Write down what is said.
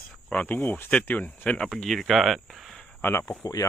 Korang tunggu, stay tune. Saya nak pergi dekat anak pokok yang